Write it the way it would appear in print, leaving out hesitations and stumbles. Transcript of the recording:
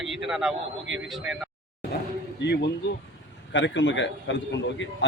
ಈ ದಿನ ನಾವು ಹೋಗಿ ವೀಕ್ಷಣೆಯನ್ನು ಈ ಒಂದು ಕಾರ್ಯಕ್ರಮಕ್ಕೆ ಕರೆದುಕೊಂಡು ಹೋಗಿ.